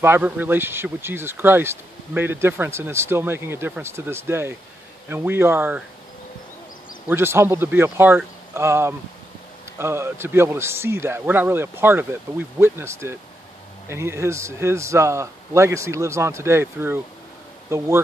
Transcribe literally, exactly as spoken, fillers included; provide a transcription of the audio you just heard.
Vibrant relationship with Jesus Christ made a difference and is still making a difference to this day. And we are, we're just humbled to be a part, um, uh, to be able to see that. We're not really a part of it, but we've witnessed it. And he, his, his uh, legacy lives on today through the work.